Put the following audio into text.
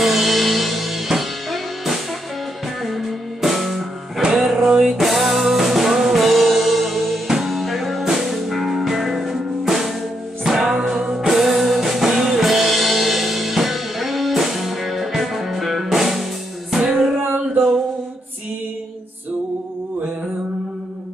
45. Zer aldo utzi zuen.